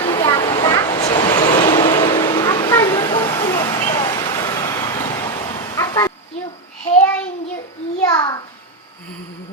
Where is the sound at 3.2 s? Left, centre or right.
Centre.